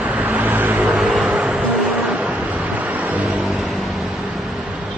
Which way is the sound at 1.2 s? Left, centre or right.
Right.